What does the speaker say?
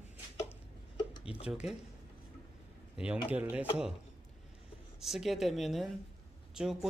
이쪽에 연결을 해서 쓰게 되면은 쭉.